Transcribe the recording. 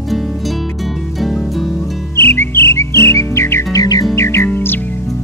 (no speech)